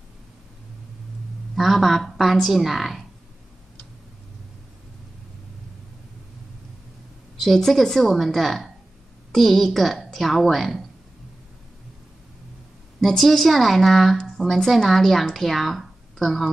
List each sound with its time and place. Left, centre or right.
1.5 s a woman's voice: centre
7.4 s a woman's voice: centre
13.0 s a woman's voice: centre